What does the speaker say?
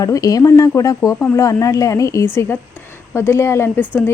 ఏమన్నా కూడా కోపంలో అన్నాడులే అని ఈజీగా వదిలేయాలనిపిస్తుంది.